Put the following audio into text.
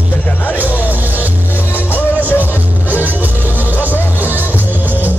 El Canario. ¡Vámonos! ¡Oso!